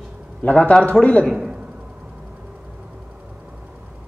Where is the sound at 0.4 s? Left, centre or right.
Left.